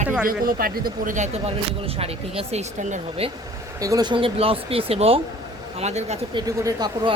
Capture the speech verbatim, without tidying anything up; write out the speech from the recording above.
যে কোনো পার্টিতে পরে যাইতে পারবেন এগুলো শাড়ি, ঠিক আছে? স্ট্যান্ডার্ড হবে। এগুলোর সঙ্গে ব্লাউজ পিস এবং আমাদের কাছে পেটিকোটের কাপড়ও।